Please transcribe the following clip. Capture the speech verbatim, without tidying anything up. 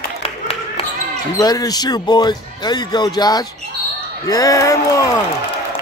You ready to shoot, boys? There you go, Josh. Yeah, and one.